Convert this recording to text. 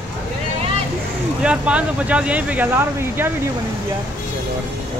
यार 550 यहीं पे 1000 रुपये की क्या वीडियो बनेगी यार। चलो।